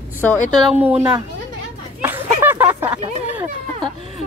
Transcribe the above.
So, ito lang muna.